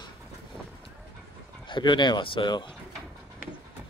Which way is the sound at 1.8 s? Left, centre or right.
Left.